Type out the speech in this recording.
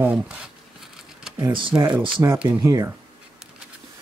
And it'll snap in here.